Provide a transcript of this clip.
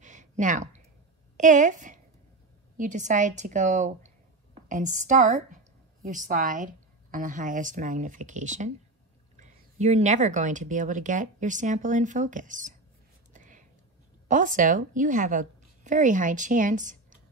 Now, if you decide to go and start your slide on the highest magnification, you're never going to be able to get your sample in focus. Also, you have a very high chance